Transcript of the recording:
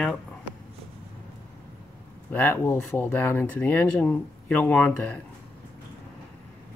Out. That will fall down into the engine. You don't want that.